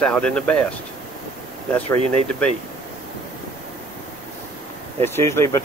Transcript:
Out in the best. That's where you need to be. It's usually